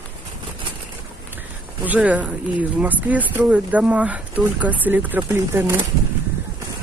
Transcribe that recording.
Уже и в Москве строят дома только с электроплитами.